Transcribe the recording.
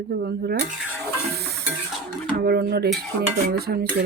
তো বন্ধুরা, আবার অন্য রেসিপি নিয়ে তোমাদের সামনে চলে।